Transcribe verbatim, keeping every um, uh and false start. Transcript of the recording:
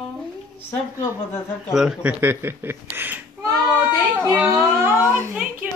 सबको पता, सबका। Oh, thank you. Thank you.